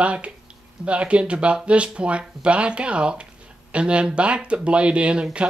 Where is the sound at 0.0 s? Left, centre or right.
Right.